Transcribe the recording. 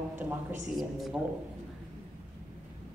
Democracy and revolt.